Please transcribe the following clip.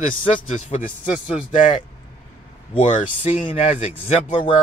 The sisters, for the sisters that were seen as exemplary.